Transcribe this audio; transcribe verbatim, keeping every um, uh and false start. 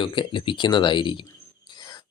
ഒക്കെ ലഭിക്കുന്നതായിരിക്കും.